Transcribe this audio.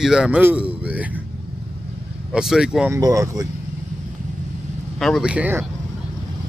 That movie of Saquon Barkley. I really can't.